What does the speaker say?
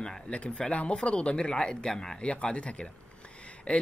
لكن فعلها مفرد وضمير العائد جمع، هي قاعدتها كده.